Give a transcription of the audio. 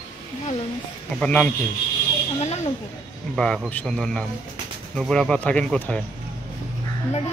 ভালো। আপনার নাম কি? আমার নাম নূপুর। বাহ, খুব সুন্দর নাম। নূপুর আপা থাকেন কোথায়? আমরা।